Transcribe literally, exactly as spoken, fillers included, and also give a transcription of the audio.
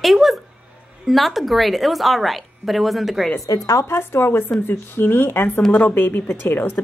It was not the greatest. It was all right, but it wasn't the greatest. It's al pastor with some zucchini and some little baby potatoes. The